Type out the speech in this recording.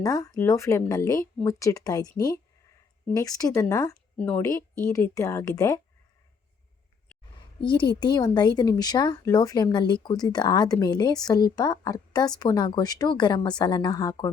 Low ಫ್ಲೇಮ್ನಲ್ಲಿ ಮುಚ್ಚಿಡ್ತಾ ಇದ್ದೀನಿ. Next ಇದನ್ನು ನೋಡಿ, ಈ ರೀತಿ ಆಗಿದೆ. ಈ ರೀತಿ ಒಂದು 5 ನಿಮಿಷ ಲೋ ಫ್ಲೇಮ್ನಲ್ಲಿ ಕುದಿದ ಆದಮೇಲೆ ಸ್ವಲ್ಪ ಅರ್ಧ ಸ್ಪೂನ್ ಆಗುವಷ್ಟು ಗರಂ ಮಸಾಲಾನ ಹಾಕ್ಕೊಂಡು.